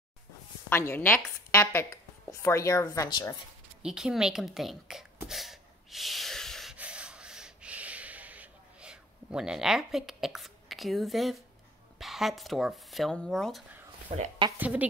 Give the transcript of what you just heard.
On your next epic for your adventures, you can make him think. When an epic exclusive pet store film world, when an activity.